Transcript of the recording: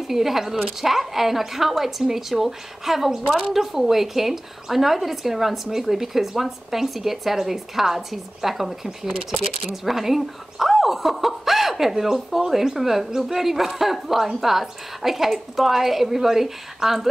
For you to have a little chat, and I can't wait to meet you all. Have a wonderful weekend. I know that it's going to run smoothly because once Banksy gets out of these cards, he's back on the computer to get things running. Oh, we had a little fall then from a little birdie flying past. Okay, bye everybody.